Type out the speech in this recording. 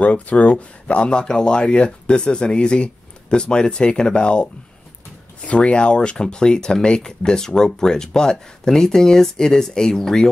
Rope through. I'm not going to lie to you, this isn't easy. This might have taken about 3 hours complete to make this rope bridge. But the neat thing is, it is a real